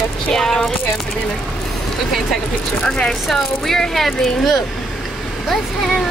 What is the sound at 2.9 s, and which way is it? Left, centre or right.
Speech, centre.